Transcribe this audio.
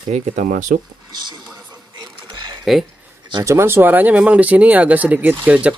Oke, kita masuk. Oke. Nah, cuman suaranya memang di sini agak sedikit gerejek.